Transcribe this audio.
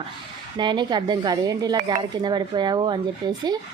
నయనికి అర్థం కాదు, ఏంటి ఇలా జారి కింద పడిపోయావు అని చెప్పేసి.